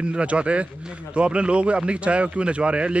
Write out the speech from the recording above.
नचवाते हैं, तो अपने लोग अपनी चाय क्यों नचवा रहे हैं।